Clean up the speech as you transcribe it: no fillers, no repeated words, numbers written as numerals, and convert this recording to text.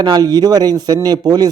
இதனால் இருவரையும் சென்னை போலீஸ்.